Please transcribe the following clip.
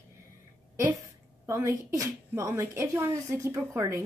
If you want us to keep recording.